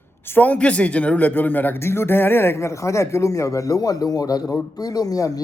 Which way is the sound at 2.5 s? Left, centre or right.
Left.